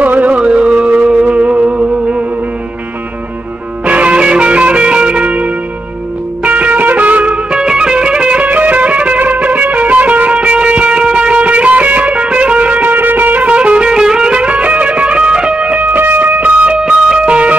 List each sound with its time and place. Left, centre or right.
0.0 s music: right
3.8 s music: right
7.5 s music: centre; by 13.5 s right
13.5 s music: right